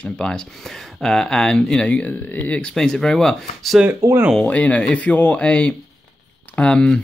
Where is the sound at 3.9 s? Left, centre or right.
Right.